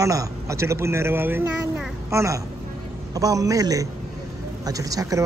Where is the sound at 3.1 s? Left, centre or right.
Centre.